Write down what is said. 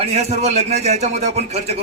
आणि ह्या सर्व लग्नाच्या ह्याच्यामध्ये आपण खर्च करतो.